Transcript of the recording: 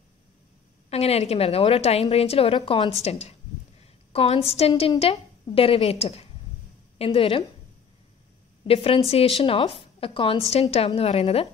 അങ്ങനെ ആയിരിക്കും വരുന്നത്. ഓരോ ടൈം റേഞ്ചിൽ ഓരോ കോൺസ്റ്റൻറ്റ്, കോൺസ്റ്റൻറ്റിന്റെ ഡെറിവേറ്റീവ് എന്ത് വരും? Differentiation of a constant term എന്ന് പറയുന്നത്.